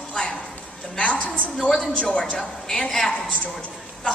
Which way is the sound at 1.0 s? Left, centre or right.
Left.